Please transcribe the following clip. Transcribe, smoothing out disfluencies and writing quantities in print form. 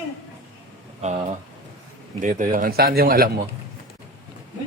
Ah, dito yun. Saan yung alam mo?